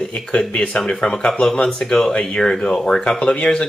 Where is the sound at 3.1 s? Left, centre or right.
Left.